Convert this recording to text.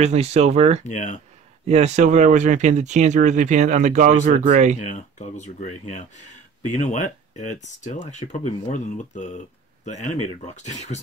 Originally silver. Yeah. Yeah, silver that was originally painted. The chains were originally painted, and the goggles were gray. Yeah, goggles were gray, yeah. But you know what? It's still actually probably more than what the animated Rocksteady was.